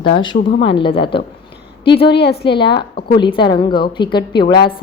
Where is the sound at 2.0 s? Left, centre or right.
Left.